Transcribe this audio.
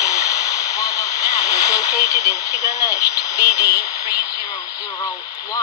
One of them is located in Tiganești, BD 3001.